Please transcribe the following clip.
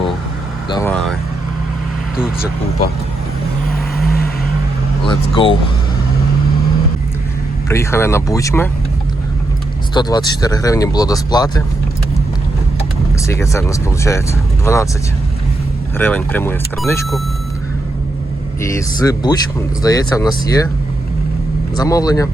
Давай. Тут же купа. Let's go. Приїхав я на Бучми. 124 гривні було до сплати. Скільки це в нас виходить? 12 гривень прямує в скарбничку. І з Бучм, здається, в нас є замовлення.